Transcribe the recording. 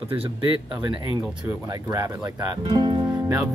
But there's a bit of an angle to it when I grab it like that. Now